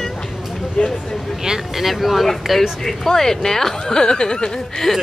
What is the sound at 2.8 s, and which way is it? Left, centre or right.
Speech, centre.